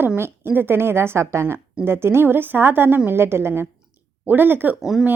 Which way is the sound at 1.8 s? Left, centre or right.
Right.